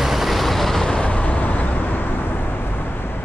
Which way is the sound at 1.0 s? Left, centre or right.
Left.